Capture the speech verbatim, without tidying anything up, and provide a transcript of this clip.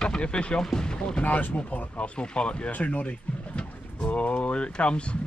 Definitely a fish on. No, small pollock. Oh, small pollock, yeah. Too noddy. Oh, here it comes.